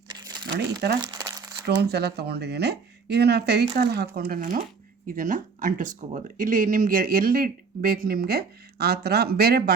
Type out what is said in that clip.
ನೋಡಿ, ಈ ಥರ ಸ್ಟೋನ್ಸ್ ಎಲ್ಲ ತೊಗೊಂಡಿದ್ದೀನಿ. ಇದನ್ನು ಫೆವಿಕಾಲ್ ಹಾಕ್ಕೊಂಡು ನಾನು ಇದನ್ನು ಅಂಟಿಸ್ಕೋಬೋದು. ಇಲ್ಲಿ ನಿಮಗೆ ಎಲ್ಲಿ ಬೇಕು ನಿಮಗೆ ಆ ಥರ ಬೇರೆ.